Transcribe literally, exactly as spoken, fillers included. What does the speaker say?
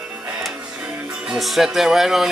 I'm gonna set that right on.